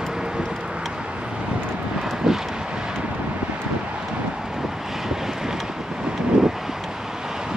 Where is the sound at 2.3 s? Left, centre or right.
Centre.